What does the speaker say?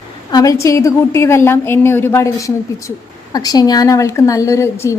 അവൾ ചെയ്തു കൂട്ടിയതെല്ലാം എന്നെ ഒരുപാട് വിഷമിപ്പിച്ചു. പക്ഷെ ഞാൻ അവൾക്ക് നല്ലൊരു ജീവിതം.